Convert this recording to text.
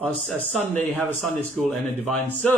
A Sunday, have a Sunday school and a divine service.